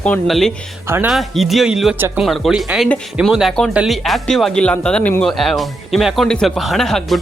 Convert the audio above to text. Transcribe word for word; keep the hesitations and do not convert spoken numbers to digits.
ಅಕೌಂಟ್ನಲ್ಲಿ ಹಣ ಇದೆಯೋ ಇಲ್ವೋ ಚೆಕ್ ಮಾಡ್ಕೊಳ್ಳಿ. ಆ್ಯಂಡ್ ನಿಮ್ಮ ಒಂದು ಅಕೌಂಟಲ್ಲಿ ಆ್ಯಕ್ಟಿವ್ ಆಗಿಲ್ಲ ಅಂತಂದರೆ ನಿಮ್ಗೆ ನಿಮ್ಮ ಅಕೌಂಟಿಗೆ ಸ್ವಲ್ಪ ಹಣ ಹಾಕ್ಬಿಟ್ಟು.